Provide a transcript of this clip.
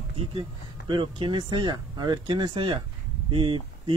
Quique, pero ¿quién es ella? A ver, ¿quién es ella? Y